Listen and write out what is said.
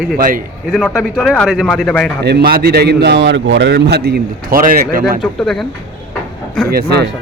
ভাই। এই যে নটটা ভিতরে আর এই যে মাদিটা বাইরে হাতে। এই মাদিটা কিন্তু আমার ঘরের মাদি, কিন্তু থরের একটা মাদি। চোখটা দেখেন, ঠিক আছে।